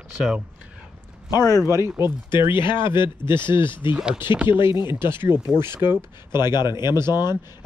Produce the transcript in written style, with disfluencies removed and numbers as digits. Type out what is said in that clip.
So, all right, everybody. Well, there you have it. This is the articulating industrial borescope that I got on Amazon.